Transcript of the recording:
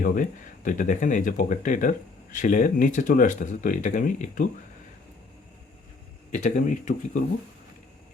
হবে। তো এটা দেখেন, এই যে পকেটটা এটার সেলাইয়ের নিচে চলে আসতেছে। তো এটাকে আমি একটু কী করব,